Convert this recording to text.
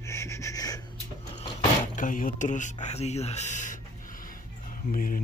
Acá hay otros Adidas. Miren.